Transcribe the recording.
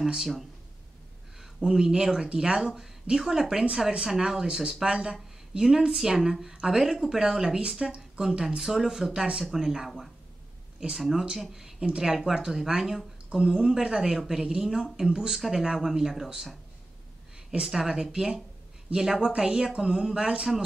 Sanación. Un minero retirado dijo a la prensa haber sanado de su espalda y una anciana haber recuperado la vista con tan solo frotarse con el agua. Esa noche entré al cuarto de baño como un verdadero peregrino en busca del agua milagrosa. Estaba de pie y el agua caía como un bálsamo.